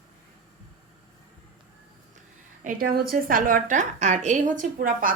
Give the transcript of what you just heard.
এটা হচ্ছে সালোয়ারটা, আর এই হচ্ছে পুরা।